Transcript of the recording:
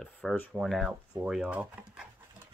The first one out for y'all.